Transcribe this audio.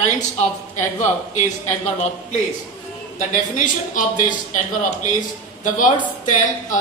Kinds of adverb is adverb of place. The definition of this adverb of place, the words tell